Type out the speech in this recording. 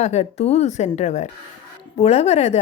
தூது சென்றவர். புலவரது.